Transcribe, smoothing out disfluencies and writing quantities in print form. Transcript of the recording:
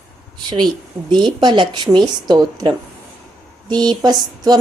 Shri Deeplakshmi Stotram. दीपस्त्वं।